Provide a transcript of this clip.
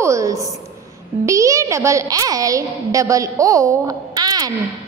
Balloons. BALLOON.